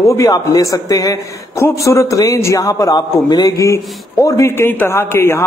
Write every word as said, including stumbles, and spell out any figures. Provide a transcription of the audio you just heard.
वो भी आप ले सकते हैं। खूबसूरत रेंज यहाँ पर आपको मिलेगी और भी कई तरह के यहाँ।